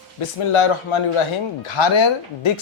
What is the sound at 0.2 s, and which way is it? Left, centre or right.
Speech, left.